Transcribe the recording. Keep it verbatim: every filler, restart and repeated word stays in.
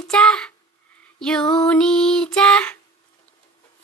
จ้า อยู่นี่จ้า